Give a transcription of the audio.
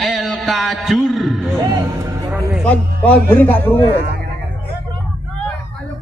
El Kajur. Kon mburi gak krungu.